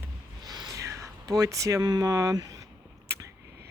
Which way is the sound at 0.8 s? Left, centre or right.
Right.